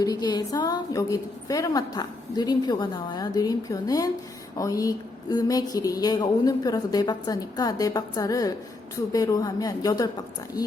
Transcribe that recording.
느리게 해서 여기 페르마타, 느림표가 나와요. 느림표는 이 음의 길이, 얘가 오는표라서 네 박자니까 네 박자를 두 배로 하면 여덟 박자. 이